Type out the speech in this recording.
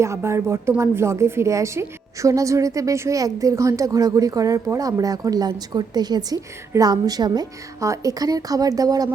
আবার বর্তমান ভ্লগে ফিরে আসি। সোনাঝুরিতে বেশ ওই 1-1.5 ঘন্টা ঘোরাঘুরি করার পর আমরা এখন লাঞ্চ করতে এসেছি রামশ্যামে। এখানের খাবার দাবার আমার